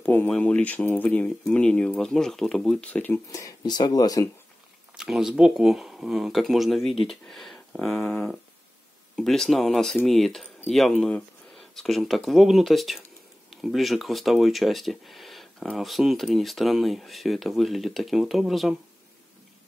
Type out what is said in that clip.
По моему личному мнению, возможно, кто-то будет с этим не согласен. Сбоку, как можно видеть, блесна у нас имеет явную, скажем так, вогнутость ближе к хвостовой части. С внутренней стороны все это выглядит таким вот образом.